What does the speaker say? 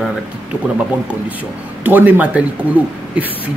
na kitoko na babonne condition. Drone emata likolo.